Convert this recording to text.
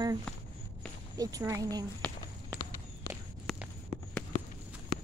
It's raining.